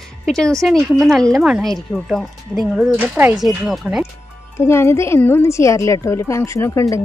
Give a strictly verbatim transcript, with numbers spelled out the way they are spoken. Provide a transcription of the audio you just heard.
പിറ്റേ ദിവസം എണീക്കുമ്പോൾ നല്ല മണമായിരിക്കും കേട്ടോ. അപ്പോൾ നിങ്ങളിതൊന്ന് ട്രൈ ചെയ്ത് നോക്കണേ. അപ്പോൾ ഞാനിത് എന്നൊന്നും ചെയ്യാറില്ല കേട്ടോ, ഒരു ഫംഗ്ഷനൊക്കെ ഉണ്ടെങ്കിൽ.